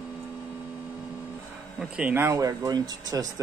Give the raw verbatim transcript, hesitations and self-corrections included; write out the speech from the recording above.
Okay, now we are going to test the